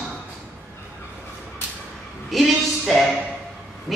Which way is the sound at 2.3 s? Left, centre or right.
Centre.